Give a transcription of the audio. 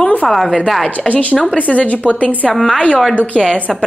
Vamos falar a verdade? A gente não precisa de potência maior do que essa para